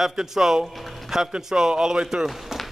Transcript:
Have control. Have control all the way through.